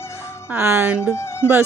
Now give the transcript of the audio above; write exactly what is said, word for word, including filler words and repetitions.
And बस।